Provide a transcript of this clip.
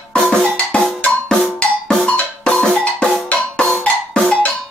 (no speech)